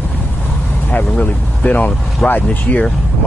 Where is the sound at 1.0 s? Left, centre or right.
Left.